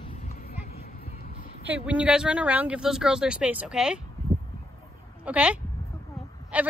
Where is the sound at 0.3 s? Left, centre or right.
Left.